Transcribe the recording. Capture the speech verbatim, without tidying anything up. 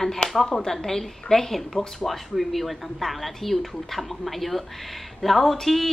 พันธุ์แท้ก็คงจะได้ได้เห็นพวก swatch review อะไรต่างๆ แล้วที่ YouTube ทำออกมาเยอะ แล้วที่